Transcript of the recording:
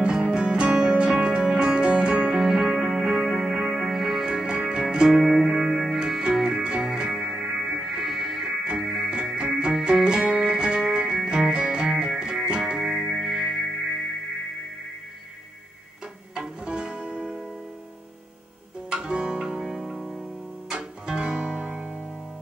(no speech)